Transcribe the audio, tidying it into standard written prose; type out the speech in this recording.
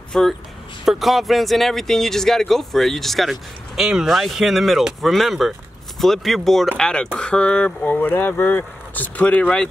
For confidence and everything, you just got to go for it. You just got to aim right here in the middle. Remember, flip your board at a curb or whatever. Just put it right